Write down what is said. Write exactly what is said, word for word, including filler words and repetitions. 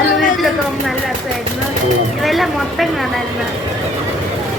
ഉയരത്തിലൊക്കെ പോകുമ്പോൾ നല്ല രസമായിരുന്നു. ഇതെല്ലാം മൊത്തം കാണാമായിരുന്നു.